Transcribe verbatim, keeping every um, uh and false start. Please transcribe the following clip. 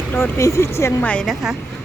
โรตีที่เชียงใหม่นะคะ